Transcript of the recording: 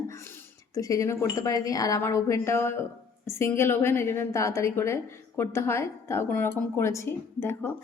তো সেই জন্য করতে পারিনি। আর আমার ওভেনটাও সিঙ্গেল ওভেন, এই জন্য তাড়াতাড়ি করে করতে হয়, তাও কোনো রকম করেছি দেখো।